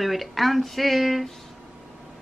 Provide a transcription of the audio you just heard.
Fluid ounces.